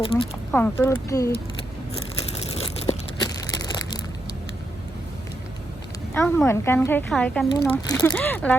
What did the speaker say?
กนี่ของตุรกี เอ้าเหมือนกันคล้ายๆกันนี่เนาะ